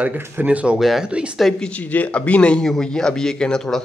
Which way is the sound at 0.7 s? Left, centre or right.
Centre.